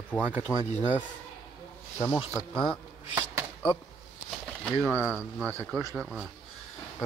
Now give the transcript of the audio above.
Pour 1,99 €, ça mange pas de pain. Hop, mets dans la sacoche là, voilà.